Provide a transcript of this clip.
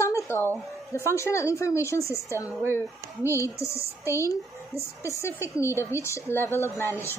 Sum it all, the functional information system were made to sustain the specific need of each level of management.